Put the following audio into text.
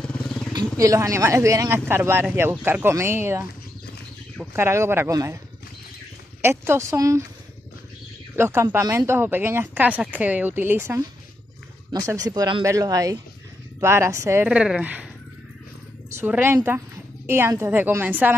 Y los animales vienen a escarbar y a buscar comida, buscar algo para comer. Estos son los campamentos o pequeñas casas que utilizan, no sé si podrán verlos ahí, para hacer su renta. Y antes de comenzar,